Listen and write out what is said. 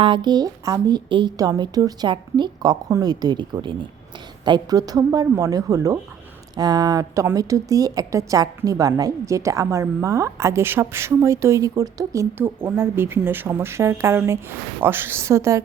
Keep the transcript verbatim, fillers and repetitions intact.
আগে আমি এই টমেটোর চাটনি কখনোই তৈরি করিনি, তাই প্রথমবার মনে হলো টমেটো দিয়ে একটা চাটনি বানাই, যেটা আমার মা আগে সব সময় তৈরি করতো, কিন্তু ওনার বিভিন্ন সমস্যার কারণে, অসুস্থতার।